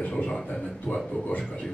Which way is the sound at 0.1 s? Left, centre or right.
Centre.